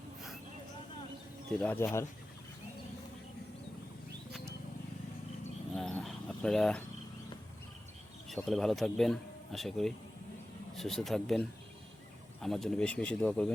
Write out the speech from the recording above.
রাজাহার। আপনারা সকলে ভালো থাকবেন, আশা করি সুস্থ থাকবেন। আমার জন্য বেশি বেশি দোয়া করবেন।